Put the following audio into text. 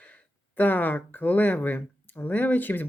Так, леви. Леви чимось.